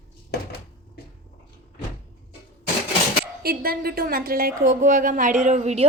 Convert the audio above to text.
ಇದು ಬಂದ್ಬಿಟ್ಟು ಮಂತ್ರಾಲಯಕ್ಕೆ ಹೋಗುವಾಗ ಮಾಡಿರೋ ವಿಡಿಯೋ.